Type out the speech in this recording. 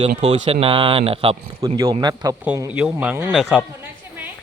รื่องโภชนานะครับ คุณโยมณัฐพงษ์เอี้ยวหมังนะครับ